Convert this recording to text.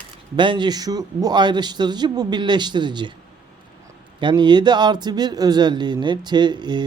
Bence bu ayrıştırıcı, bu birleştirici. Yani 7 artı 1 özelliğini.